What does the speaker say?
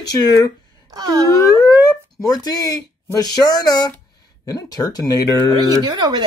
Chew. Oh. More tea. Musharna. And a Turtonator. What are you doing over there?